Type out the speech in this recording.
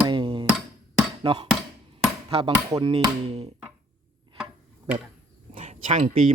ไม่ เนาะ ถ้าบางคนนี่ แบบ ช่างตี